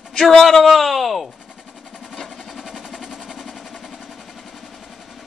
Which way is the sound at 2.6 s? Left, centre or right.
Centre.